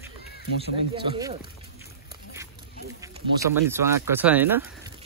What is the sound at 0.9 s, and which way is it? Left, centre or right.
Speech, centre.